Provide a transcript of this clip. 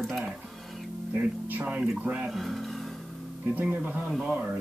Back. They're trying to grab me. Good thing they're behind bars.